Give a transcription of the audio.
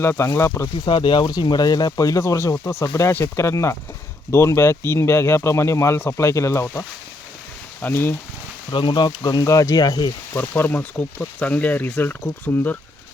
चांगला प्रतिसाद यावर्षी मिळालेला आहे. पहिलंच वर्ष होतं, सगळ्या शेतकऱ्यांना 2 बॅग, 3 बॅग ह्याप्रमाणे माल सप्लाय केलेला होता. आणि रंगनाथ गंगा जी आहे, परफॉर्मन्स खूपच चांगले आहे, रिझल्ट खूप सुंदर.